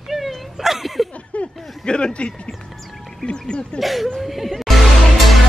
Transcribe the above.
Ganon, Chichi.